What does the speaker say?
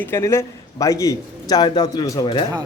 নিলে বাইকি চায়ের দাওয়াত তুলে সবাই। হ্যাঁ।